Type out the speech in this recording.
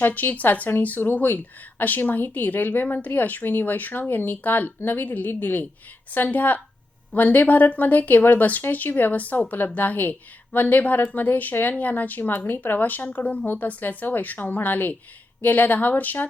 ची चाचणी सुरू होईल, अशी माहिती रेल्वेमंत्री अश्विनी वैष्णव यांनी काल नवी दिल्लीत दिली. सध्या वंदे भारतमध्ये केवळ बसण्याची व्यवस्था उपलब्ध आहे. वंदे भारतमध्ये शयनयानाची मागणी प्रवाशांकडून होत असल्याचं वैष्णव म्हणाले. गेल्या 10 वर्षात.